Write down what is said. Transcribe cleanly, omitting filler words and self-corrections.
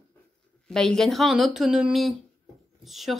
Il gagnera en autonomie sur